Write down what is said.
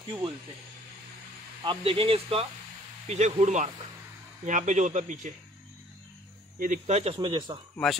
क्यों बोलते हैं। आप देखेंगे इसका पीछे हुड मार्क यहाँ पे जो होता है पीछे, ये दिखता है चश्मे जैसा।